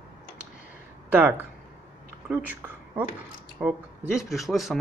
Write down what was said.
Так, ключик, оп, оп. Здесь пришлось.